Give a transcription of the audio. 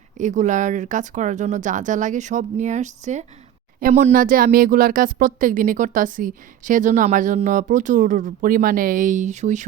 এগুলার কাজ করার জন্য যা যা লাগে সব নিয়ে আসছে। এমন না যে আমি এগুলার কাজ প্রত্যেক দিনই করতেছি, সেজন্য আমার জন্য প্রচুর পরিমাণে এই সুই।